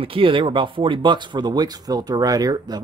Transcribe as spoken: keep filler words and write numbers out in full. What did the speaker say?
The Kia, they were about forty bucks for the Wix filter right here, the